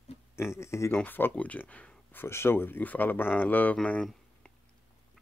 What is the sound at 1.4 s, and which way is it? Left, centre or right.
Speech, left.